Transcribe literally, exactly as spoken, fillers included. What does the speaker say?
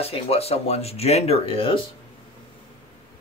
Asking what someone's gender is.